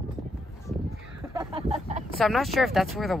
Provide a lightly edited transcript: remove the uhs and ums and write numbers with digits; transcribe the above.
So I'm not sure if that's where the